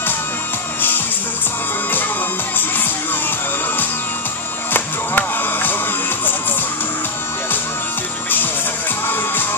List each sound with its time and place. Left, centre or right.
4.7 s music: left
9.0 s music: left